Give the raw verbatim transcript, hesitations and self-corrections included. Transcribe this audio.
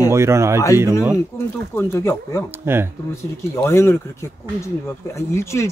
뭐 이런 알비 이런 거? 알비는 꿈도 꾼 적이 없고요. 예. 또 무슨 이렇게 여행을 그렇게 꿈 적이 없고, 한 일주일.